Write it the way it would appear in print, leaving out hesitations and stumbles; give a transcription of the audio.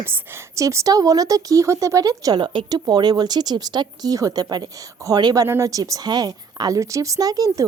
চিপসটাও বলো তো কী হতে পারে? চলো একটু পরে বলছি চিপসটা কি হতে পারে। ঘরে বানানো চিপস, হ্যাঁ, আলুর চিপস না কিন্তু।